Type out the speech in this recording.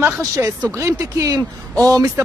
מח"ש סוגרים תיקים או מסתפקים.